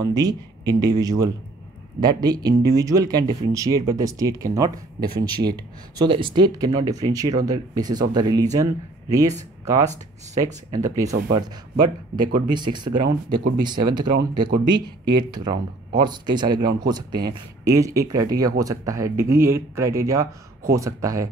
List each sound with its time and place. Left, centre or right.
0.0 s speech: centre